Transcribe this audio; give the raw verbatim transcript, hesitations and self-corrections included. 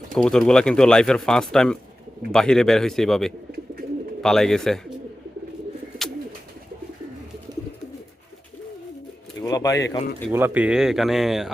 কবুতরগুলা কিন্তু লাইফের first time বাহিরে বের হয়েছে, এভাবে পালাই গেছে। এগুলা ভাই এখন এগুলা পেয়ে এখানে।